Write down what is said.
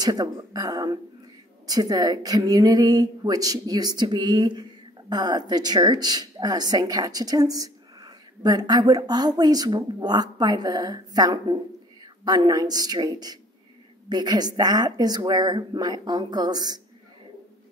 To the community, which used to be the church, St. Cajetan's. But I would always walk by the fountain on 9th Street because that is where my uncles